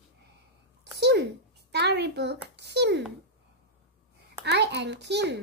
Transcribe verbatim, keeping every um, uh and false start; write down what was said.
Kim. Storybook Kim. I am Kim.